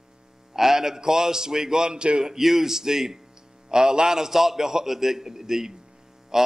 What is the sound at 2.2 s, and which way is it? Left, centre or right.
A man's voice, centre.